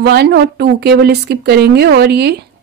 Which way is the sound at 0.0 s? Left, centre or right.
Right.